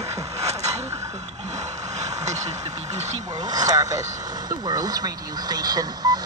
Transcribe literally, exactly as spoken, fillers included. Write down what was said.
This is the B B C World Service, the world's radio station.